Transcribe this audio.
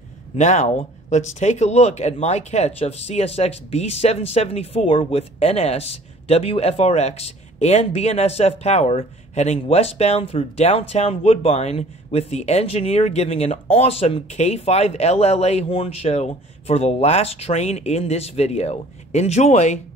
Now, let's take a look at my catch of CSX B774 with NS, WFRX, and BNSF power heading westbound through downtown Woodbine with the engineer giving an awesome K5LLA horn show for the last train in this video. Enjoy!